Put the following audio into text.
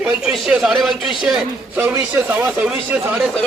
2500, 2550, 2600, 2625, 26.5.